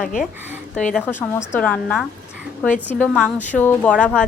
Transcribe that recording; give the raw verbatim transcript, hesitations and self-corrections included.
লাগে। তো এই দেখো সমস্ত রান্না হয়েছিল, মাংস, বড়া ভাজা।